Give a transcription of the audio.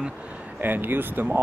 and used them